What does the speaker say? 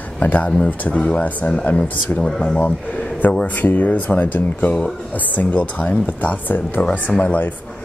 My dad moved to the US and I moved to Sweden with my mom. There were a few years when I didn't go a single time, but that's it. The rest of my life,